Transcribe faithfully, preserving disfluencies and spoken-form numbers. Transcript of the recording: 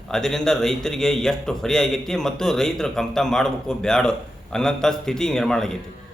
ಅದರಿಂದ ರೈತರಿಗೆ ಎಷ್ಟು ಹೊರೆ ಆಗೈತಿ ಮತ್ತು ರೈತರು ಕಮ್ತ ಮಾಡಬೇಕು ಬ್ಯಾಡ ಅನ್ನೋಂಥ ಸ್ಥಿತಿ ನಿರ್ಮಾಣ ಆಗೈತಿ.